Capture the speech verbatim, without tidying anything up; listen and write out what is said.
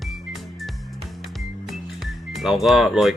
เราก็โรย